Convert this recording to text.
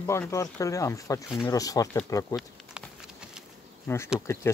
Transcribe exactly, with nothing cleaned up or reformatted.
Bag doar că le am și face un miros foarte plăcut. Nu știu cât.